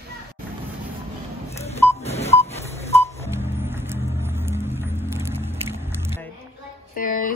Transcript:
There's